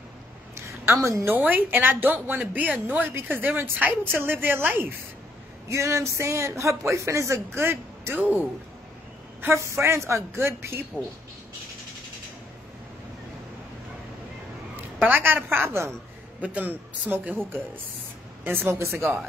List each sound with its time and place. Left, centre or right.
0.6 s a sound: right
1.3 s a woman's voice: right
5.7 s speech: right
8.2 s a woman's voice: right
9.4 s a man's voice: right
14.8 s a woman's voice: right
16.3 s a woman's voice: right
18.4 s speech: right